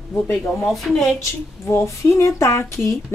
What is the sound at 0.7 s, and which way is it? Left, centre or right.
Speech, centre.